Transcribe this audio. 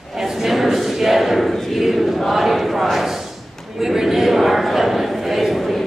As members together with you in the body of Christ, we renew our covenant faithfully.